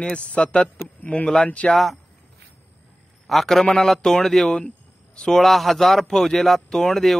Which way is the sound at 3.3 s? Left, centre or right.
Centre.